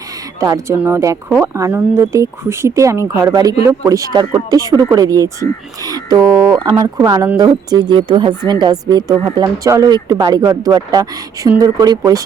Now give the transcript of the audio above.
তার জন্য দেখো আনন্দতে খুশিতে আমি ঘরবাড়িগুলো পরিষ্কার করতে শুরু করে দিয়েছি। তো আমার খুব আনন্দ হচ্ছে যেহেতু হাজব্যান্ড আসবে, তো ভাবলাম চলো একটু বাড়িঘর দুয়ারটা সুন্দর করে পরিষ্কার।